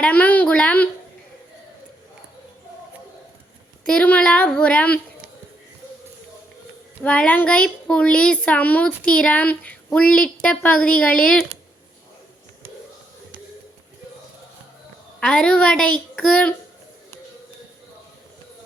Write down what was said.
வடமங்குளம், திருமலாபுரம், வலங்கைப்புளி சமுத்திரம் உள்ளிட்ட பகுதிகளில் அறுவடைக்கு.